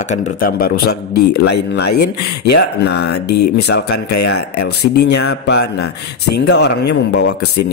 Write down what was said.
Akan bertambah rusak di lain-lain ya. Nah, di misalkan kayak LCD-nya apa. Nah, sehingga orangnya membawa ke sini.